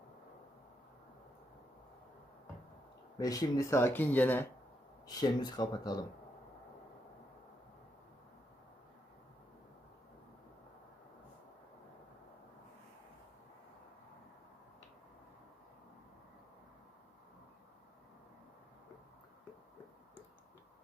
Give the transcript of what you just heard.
Ve şimdi sakince şişemizi kapatalım.